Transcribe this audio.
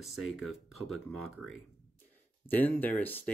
Sake of public mockery. Then there is